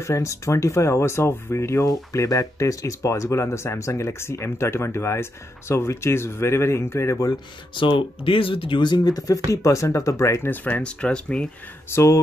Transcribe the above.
Friends, 25 hours of video playback test is possible on the Samsung Galaxy M31 device, so which is very very incredible. So this with using with 50% of the brightness, friends, trust me. So